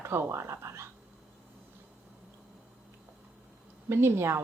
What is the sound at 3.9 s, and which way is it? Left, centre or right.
Speech, right.